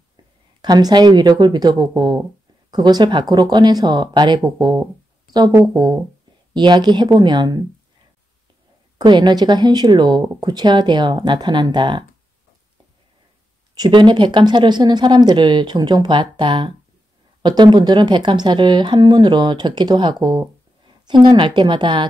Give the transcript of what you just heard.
감사의 위력을 믿어보고 그것을 밖으로 꺼내서 말해보고 써보고 이야기해보면 그 에너지가 현실로 구체화되어 나타난다. 주변에 백감사를 쓰는 사람들을 종종 보았다. 어떤 분들은 백감사를 한문으로 적기도 하고 생각날 때마다.